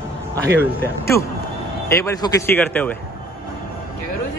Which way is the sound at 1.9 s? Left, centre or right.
Centre.